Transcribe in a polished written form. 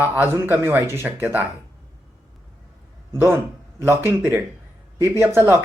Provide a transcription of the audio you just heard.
अजून कमी व्हायची शक्यता आहे. 2, locking period. पीपीएफचा.